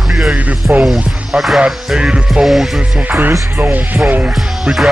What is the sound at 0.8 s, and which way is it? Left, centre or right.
Music, centre.